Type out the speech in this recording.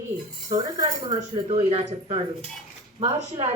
శౌనకాది మహర్షులతో ఇలా చెప్తాడు. మహర్షులారా.